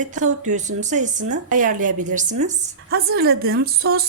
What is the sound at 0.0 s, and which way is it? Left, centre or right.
A woman's voice, right.